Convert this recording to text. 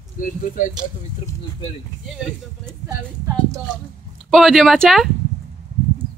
Chceš predstaviť, ako mi trpnú pery. Neviem to predstaviť, pardon. V pohode, Maťa?